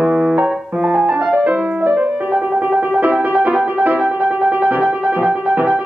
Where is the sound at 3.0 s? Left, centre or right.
Right.